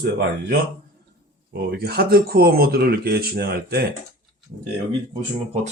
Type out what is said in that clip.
아니죠? 뭐 이렇게 하드코어 모드를 이렇게 진행할 때 이제 여기 보시면 버튼.